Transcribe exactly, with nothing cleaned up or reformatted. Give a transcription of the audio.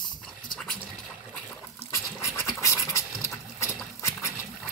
(no speech)